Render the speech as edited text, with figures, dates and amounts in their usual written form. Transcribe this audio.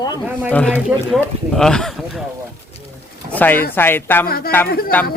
มาใหม่ๆ สดๆ ใส่ตำ